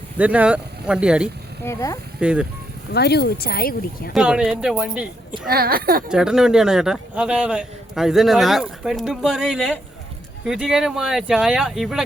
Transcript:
ഇതെന്നാ വണ്ടിയാടി? ഏതാ? ഇത്. വരൂ, ചായ കുടിക്കാം. ഇതാണ് എന്റെ വണ്ടി. ചേട്ടന്റെ വണ്ടിയാണോ ചേട്ടാ? അതെ അതെ. ആ, ഇതന്നെ. പരുന്തുംപാറയിലെ രുചികരമായ ചായ ഇവിടെ.